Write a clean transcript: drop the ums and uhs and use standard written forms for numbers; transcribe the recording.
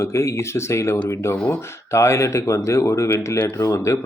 East சைடில் ஒரு விண்டோவும், டாய்லெட்டுக்கு வந்து ஒரு வென்டிலேட்டரும் வந்து.